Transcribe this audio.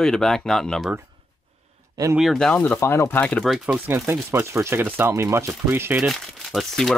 Show you the back, not numbered. And we are down to the final pack of the break, folks. Again, thank you so much for checking us out. Me much appreciated. Let's see what